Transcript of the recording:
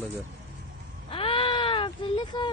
Ah, పిల్లిక.